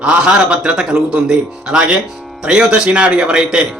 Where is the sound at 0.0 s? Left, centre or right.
Right.